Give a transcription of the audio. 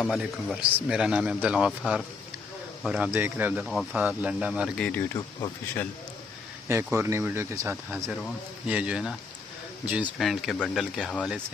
अस्सलाम, मेरा नाम है अब्दुल गफ़ार और आप देख रहे हैं Abdul Ghaffar Landa market YouTube official. एक और नई वीडियो के साथ हाजिर हूँ। ये जो है ना जीन्स पैंट के बंडल के हवाले से।